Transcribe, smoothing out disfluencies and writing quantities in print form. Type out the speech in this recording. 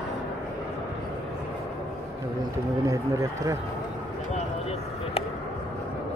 Түмүгүн иһитиннэриэхтэрэ.